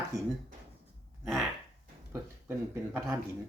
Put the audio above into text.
หิน นะ เพิ่นเป็นพระธาตุหิน